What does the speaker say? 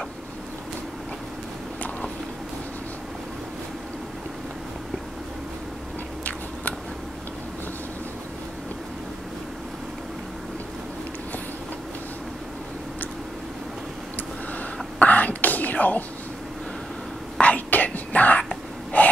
On keto, I cannot.